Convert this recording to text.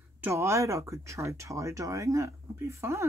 Dyed, I could try tie-dyeing it. It'd be fun.